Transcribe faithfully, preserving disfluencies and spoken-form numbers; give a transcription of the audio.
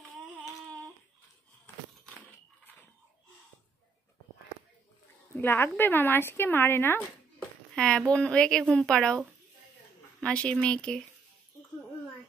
লাগবে মা, মাসিকে মারে না। হ্যাঁ বোন, একে ঘুম পাড়াও, মাসির মেয়েকে।